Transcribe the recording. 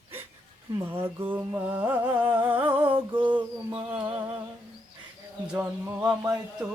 মা গো মা গো মা, জন্ম আমায় তো।